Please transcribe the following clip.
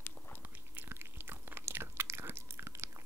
(no speech)